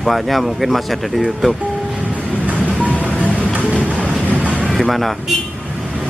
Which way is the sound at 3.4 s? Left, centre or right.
Right.